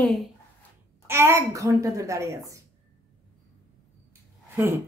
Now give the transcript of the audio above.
1 ঘন্টা ধরে দাঁড়িয়ে আছি।